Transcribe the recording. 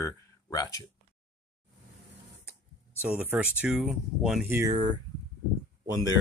Ratchet. So the first two, one here, one there.